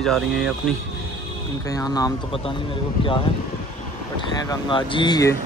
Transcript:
जा रही हैं ये अपनी, इनका यहाँ नाम तो पता नहीं मेरे को क्या है, बट है गंगा जी ये।